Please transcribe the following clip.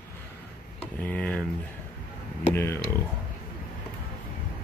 And no.